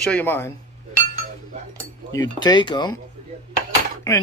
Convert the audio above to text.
Show you mine. You take them and